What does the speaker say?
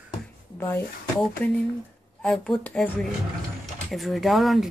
By opening, I put every download.